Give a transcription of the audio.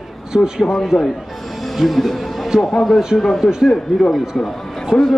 組織犯罪準備で、そう犯罪集団として見るわけですから、これが。